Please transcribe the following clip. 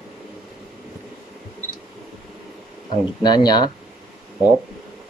Ang gitna niya, off.